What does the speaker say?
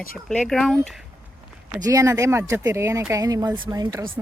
છે પ્લેગ્રાઉન્ડ. જીયાના તો એમાં જ જતી રહી, એને કાંઈ એનિમલ્સમાં ઇન્ટરેસ્ટ.